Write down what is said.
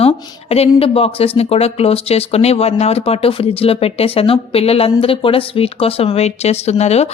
రెండు బాక్సెస్ని కూడా క్లోజ్ చేసుకుని 1 అవర్ పాటు ఫ్రిడ్జ్లో పెట్టేశాను. పిల్లలందరూ కూడా స్వీట్ కోసం వెయిట్ చేస్తున్నారు.